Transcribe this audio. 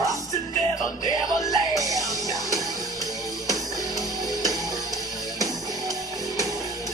Off to Never Never Land.